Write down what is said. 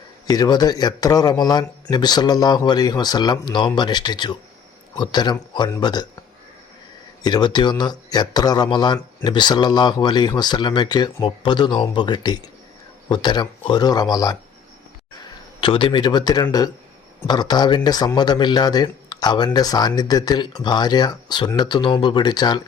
20. എത്ര റമദാൻ നബി സല്ലല്ലാഹു അലൈഹി വസല്ലം നോമ്പനുഷ്ഠിച്ചു? ഉത്തരം 9. 21. എത്ര റമദാൻ നബി സല്ലല്ലാഹു അലൈഹി വസല്ലമയ്ക്ക് 30 നോമ്പ് കിട്ടി? ഉത്തരം 1 റമദാൻ. ചോദ്യം 22. ഭർത്താവിന്റെ സമ്മതമില്ലാതെ അവന്റെ സാന്നിധ്യത്തിൽ ഭാര്യ സുന്നത്ത് നോമ്പ് പിടിച്ചാൽ